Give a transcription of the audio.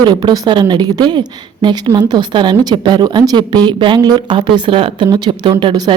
ఎప్పుడు వస్తారని అడిగితే నెక్స్ట్ మంత్ వస్తారని చెప్పారు అని చెప్పి బెంగళూరు ఆఫీసర్ అతను చెప్తూ ఉంటాడు. సరే.